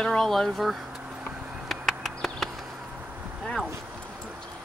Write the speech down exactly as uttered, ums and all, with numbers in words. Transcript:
All over. Ow.